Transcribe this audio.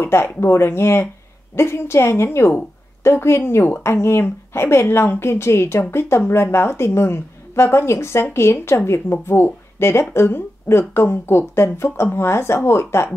Tại Bồ Đào Nha. Đức Thánh Cha nhắn nhủ: tôi khuyên nhủ anh em hãy bền lòng kiên trì trong quyết tâm loan báo tin mừng và có những sáng kiến trong việc mục vụ để đáp ứng được công cuộc tân phúc âm hóa giáo hội tại.